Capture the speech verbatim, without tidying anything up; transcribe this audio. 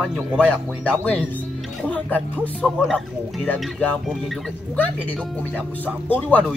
Nnyoko oba yakwenda bwenzi, kubanga tosobola kwogera bigambo byenjogera. Kugambye leero kkumi na musanvu oli wano.